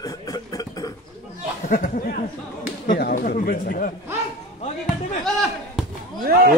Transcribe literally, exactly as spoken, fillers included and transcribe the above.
ये आउट हो गया था।